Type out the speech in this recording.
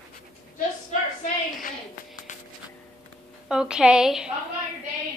Just start saying things. Okay. Talk about your day.